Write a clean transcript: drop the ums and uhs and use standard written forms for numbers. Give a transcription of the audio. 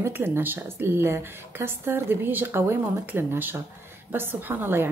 مثل النشا، الكاسترد بيجي قوامه مثل النشا، بس سبحان الله يعني.